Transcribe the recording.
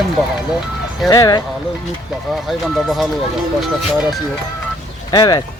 Pahalı, et pahalı, mutlaka hayvan da pahalı olacak. Başka çaresi yok. Evet.